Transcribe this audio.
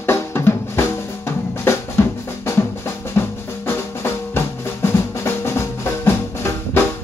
(no speech)